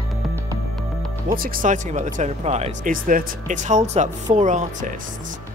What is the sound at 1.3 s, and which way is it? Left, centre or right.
Speech, right.